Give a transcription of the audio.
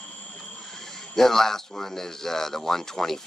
Then the last one is the 125.